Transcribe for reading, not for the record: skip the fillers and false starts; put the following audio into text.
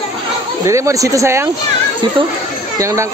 Dede mau di situ sayang? Situ yang.